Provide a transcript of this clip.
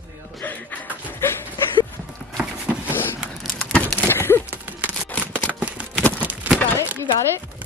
You got it? You got it?